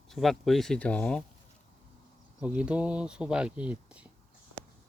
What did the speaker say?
수박 보이시죠? 여기도 수박이 있지.